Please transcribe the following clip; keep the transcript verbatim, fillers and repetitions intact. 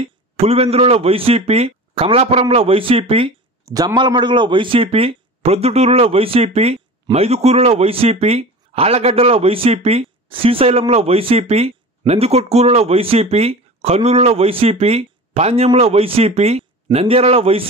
పులివెందులలో YCP, కమలాపురంలో YCP, జమ్మలమడుగులో YCP, ప్రొద్దుటూరులో YCP, మైదుకూరులో YCP, ఆళ్లగడ్డలో YCP, శ్రీశైలంలో YCP, నందికొట్కూరులో YCP, కర్నూలులో వైసీపీ, పాణ్యంలో వైసీపీ, నంద్యాలలో వైసీపీ.